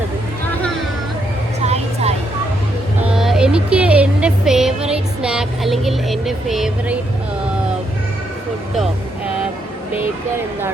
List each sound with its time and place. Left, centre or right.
1.6 s vehicle: right
3.1 s speech: centre
8.7 s vehicle: centre